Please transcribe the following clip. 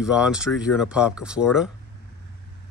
Vaughn Street here in Apopka, Florida.